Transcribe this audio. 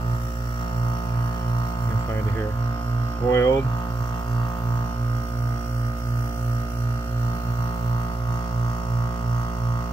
You can find it here. Oiled.